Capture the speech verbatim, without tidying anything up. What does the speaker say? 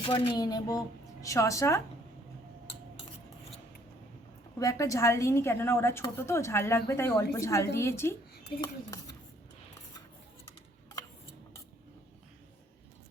এরপর নিয়ে নেব শসা। খুব একটা ঝাল দিইনি, কেননা ওরা ছোটো তো ঝাল লাগবে, তাই অল্প ঝাল দিয়েছি।